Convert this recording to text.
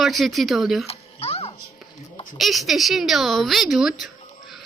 Oluyor. İşte şimdi o vücut.